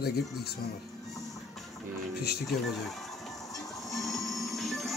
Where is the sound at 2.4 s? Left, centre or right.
Centre.